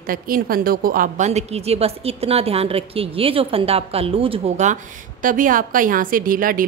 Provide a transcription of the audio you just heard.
तक इन फंदों को आप बंद कीजिए। बस इतना ध्यान रखिए, ये जो फंदा आपका लूज होगा तभी आपका यहाँ से ढीला ढीला।